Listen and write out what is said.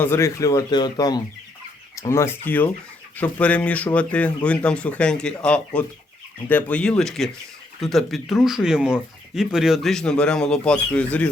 Зрихлювати отам на стіл, щоб перемішувати, бо він там сухенький. А от де поїлочки, тут підтрушуємо і періодично беремо лопаткою.